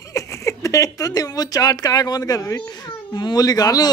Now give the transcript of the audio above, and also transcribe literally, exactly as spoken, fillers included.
देख तो नींबू चाट का आंख बंद कर रही, मूली खा लूं।